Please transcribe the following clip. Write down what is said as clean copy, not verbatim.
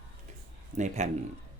ในแผ่น